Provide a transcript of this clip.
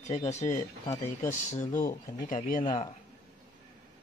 这个是它的一个思路，肯定改变了。